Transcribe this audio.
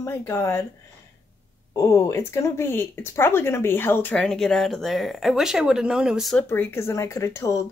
My god. Oh, it's probably gonna be hell trying to get out of there. I wish I would have known it was slippery, because then I could have told.